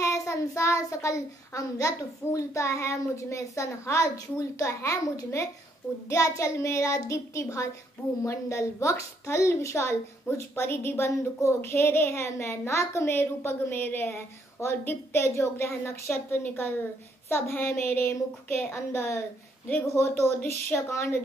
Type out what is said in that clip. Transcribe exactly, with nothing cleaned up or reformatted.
है संसार सकल। अमृत फूलता है मुझ में, संहार झूलता है मुझ में। उदयाचल मेरा दीप्ति भाल, भूमंडल वक्ष स्थल विशाल। मुझ परिधि बंद को घेरे है, मैं नाक में रूपग मेरे है। और दीपते जो ग्रह नक्षत्र निकल, सब है मेरे मुख के अंदर। दृग हो तो दृश्य कांड।